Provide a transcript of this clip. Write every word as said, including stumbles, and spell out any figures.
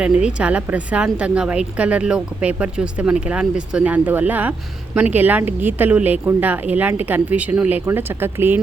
అనేది చాలా ప్రశాంతంగా వైట్ కలర్లో ఒక పేపర్ చూస్తే మనకి ఎలా అనిపిస్తుంది, అందువల్ల మనకి ఎలాంటి గీతలు లేకుండా, ఎలాంటి కన్ఫ్యూషన్ లేకుండా చక్కగా క్లీన్.